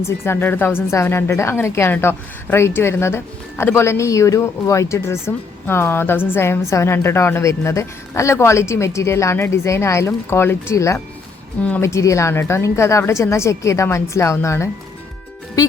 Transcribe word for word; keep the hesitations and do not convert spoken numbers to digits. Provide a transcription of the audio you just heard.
Six hundred thousand seven hundred അങ്ങനെയൊക്കെയാണ് കേട്ടോ rate വരുന്നത്. അതുപോലെ തന്നെ ഈ ഒരു വൈറ്റ് ഡ്രസ്സും thousand seven seven hundred ആണ് വരുന്നത്. നല്ല ക്വാളിറ്റി മെറ്റീരിയലാണ്. ഡിസൈൻ ആയാലും ക്വാളിറ്റി ഉള്ള മെറ്റീരിയലാണ് കേട്ടോ. നിങ്ങൾക്ക് അത് അവിടെ ചെന്നാൽ ചെക്ക് ചെയ്താൽ മനസ്സിലാവുന്നതാണ്. ഈ